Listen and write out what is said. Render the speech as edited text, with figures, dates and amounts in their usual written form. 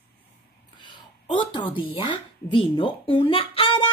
Otro día vino una